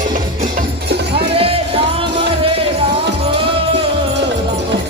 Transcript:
Hare Ram Hare Ram Ram.